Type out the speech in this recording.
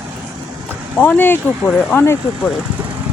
অনেক উপরে, অনেক উপরে।